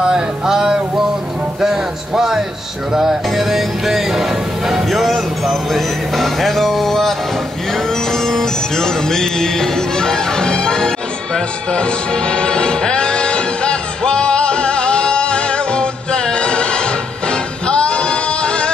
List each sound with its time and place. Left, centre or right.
0.0 s music: centre
1.6 s a sound: centre
2.9 s music: centre
4.8 s speech: centre
7.7 s music: centre